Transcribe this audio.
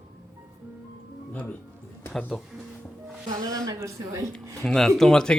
ভাবি। হাত দাও। ভালো রান্না করছে ভাই। না, তোমার থেকে।